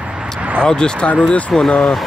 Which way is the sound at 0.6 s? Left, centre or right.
Centre.